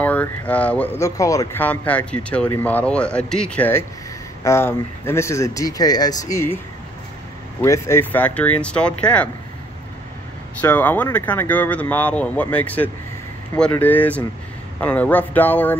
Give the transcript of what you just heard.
They'll call it a compact utility model, a DK. And this is a DKSE with a factory installed cab. So I wanted to kind of go over the model and what makes it what it is, and I don't know, rough dollar